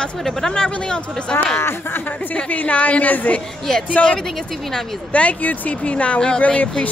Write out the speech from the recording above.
Twitter, but I'm not really on Twitter, so hey. TP9 Music. Yeah, everything is TP9 Music. Thank you, TP9. We really appreciate.